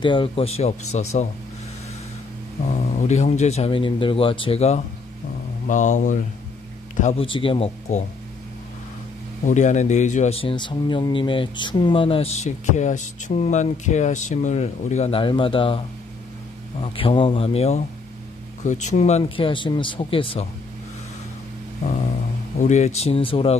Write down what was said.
기대할 것이 없어서 우리 형제 자매님들과 제가 마음을 다부지게 먹고 우리 안에 내주하신 성령님의 충만케 하심을 우리가 날마다 경험하며 그 충만케 하심 속에서 우리의 진솔하고